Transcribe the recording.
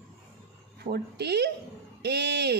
48.